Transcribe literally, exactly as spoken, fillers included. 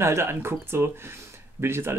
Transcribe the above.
Inhalte anguckt, so will ich jetzt alles.